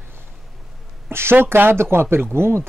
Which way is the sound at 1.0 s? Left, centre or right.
Right.